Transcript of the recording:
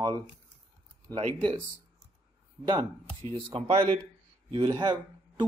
Like this. Done. If you just compile it, you will have two